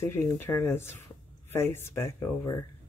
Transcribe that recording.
See if you can turn his face back over.